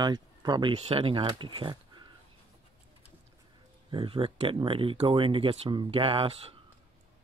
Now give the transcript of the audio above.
Probably setting, I have to check. There's Rick getting ready to go in to get some gas.